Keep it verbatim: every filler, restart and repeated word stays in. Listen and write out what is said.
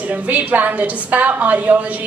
And rebranded to spout ideology.